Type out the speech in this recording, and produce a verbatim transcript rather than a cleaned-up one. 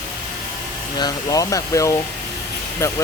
เนี่ยล้อแม็กเวล แม็กเว